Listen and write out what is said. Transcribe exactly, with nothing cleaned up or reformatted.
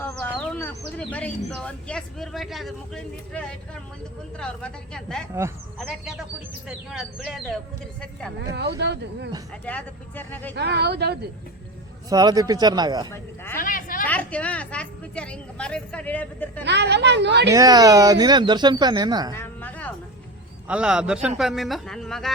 ಅವನ ಕುದುರೆ ಬರೀ ಒಂದ್ ಕೇಸ್ ಬೀರ್ ಬೇಟ ಅದು ಮುಕ್ಳಿಂದ ಇಟ್ರೆ ಇಟ್ಕೊಂಡ್ ಮುಂದೆ ಕುಂತ್ರ ಅವ್ರು ಮಾತಾಡ್ಕೊಂತ ಅದಕ್ಕೆ ಅದ ಕುಡಿತಿರ್ತೈತಿ ನೋಡ. ಅದು ಬಿಳಿಯದ ಕುದುರೆ ಸತ್ಯ ಅಲ್ಲ. ಹೌದೌದು. ಅದ್ಯಾವ್ದು ಪಿಕ್ಚರ್ನಾಗ ಐತಿ. ಹಾ, ಹೌದೌದು. ಸಾರಥಿ ಪಿಕ್ಚರ್ನಾಗ. ಸಾರ್ತಿ, ಹಾ, ಸಾರ್ತಿ ಪಿಕ್ಚರ್. ಹಿಂಗ ಮರ ಹಿಡ್ಕೊಂಡು ಇಳೆ ಬಿದ್ದಿರ್ತಾನ. ನಾವೆಲ್ಲ ನೋಡಿ. ನೀ ನೀನೇನ್ ದರ್ಶನ್ ಫ್ಯಾನ್ ಏನ? ನಮ್ಮ ಮಗ ಅವನು. ಅಲ್ಲ, ದರ್ಶನ್ ಫ್ಯಾನ್ ನೀನ? ನನ್ ಮಗ.